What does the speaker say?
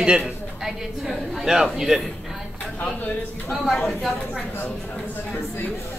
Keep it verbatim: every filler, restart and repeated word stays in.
You didn't. I did too. No, you didn't. Oh, I put double parentheses.